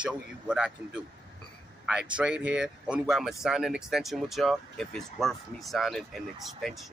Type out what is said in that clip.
Show you what I can do. I trade here. Only way I'm gonna sign an extension with y'all if it's worth me signing an extension.